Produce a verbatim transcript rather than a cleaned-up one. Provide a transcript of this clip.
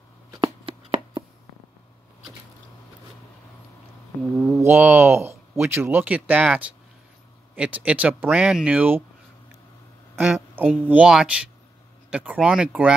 Whoa, would you look at that? It's, it's a brand new uh, watch, the chronograph.